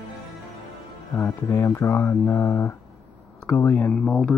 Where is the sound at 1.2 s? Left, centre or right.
Left.